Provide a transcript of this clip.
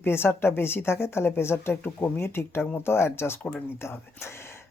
প্রেশারটা বেশি থাকে তাহলে প্রেশারটা একটু কমিয়ে ঠিকঠাক মতো অ্যাডজাস্ট করে নিতে হবে।